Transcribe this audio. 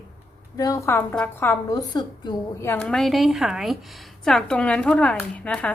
เรื่องความรักความรู้สึกอยู่ยังไม่ได้หายจากตรงนั้นเท่าไหร่นะคะ